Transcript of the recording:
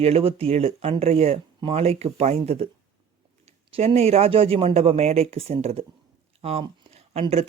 77 அன்றைய மாலைக்கு பாய்ந்தது. சென்னை ராஜாஜி மண்டப மேடைக்கு சென்றது. ஆம், அன்று.